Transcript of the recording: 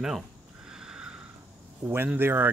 No. When there are